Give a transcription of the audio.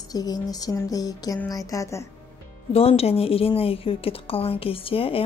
Істегеніне сенімді екенін айтады. Дон және Ирина екеуі кетіп қалған кезде.